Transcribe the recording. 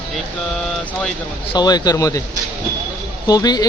एक 1.25 एकरमध्ये. 1.25 एकरमध्ये. कोबी.